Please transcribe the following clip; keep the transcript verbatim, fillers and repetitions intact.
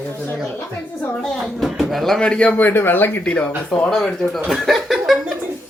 വെള്ളം മേടിച്ച് സോഡയായിരുന്നു. വെള്ളം മേടിക്കാൻ പോയിട്ട് വെള്ളം കിട്ടിയില്ല, അപ്പൊ സോഡ മേടിച്ചോട്ടോ. ഒന്നിച്ച്.